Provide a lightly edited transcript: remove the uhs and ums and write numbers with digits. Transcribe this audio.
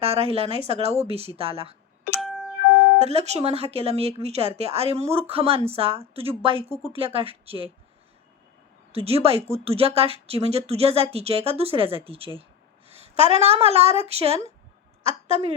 राहिला नाही, सगळा ओबीसीत आला. तर लक्ष्मण हाकेला मी एक विचारते, अरे मूर्ख माणसा, तुझी बायको कुठल्या कास्टची आहे? तुझी बायको तुझ्या कास्टची म्हणजे तुझ्या जातीची आहे का दुसऱ्या जातीची आहे? कारण आम्हाला आरक्षण आत्ता मिळणार.